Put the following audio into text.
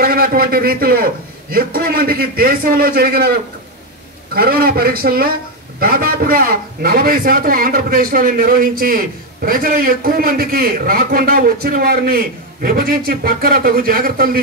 జరగనటువంటి రీతిలో ఎక్కువ మందికి దేశంలో జరిగిన కరోనా పరీక్షల్లో దాదాపుగా 40% ఆంధ్రప్రదేశ్లోనే నిర్వహించి ప్రజలు ఎక్కువ మందికి రాకుండా వచ్చిన వారిని విభజించి పక్కన తగు జాగ్రత్తలు.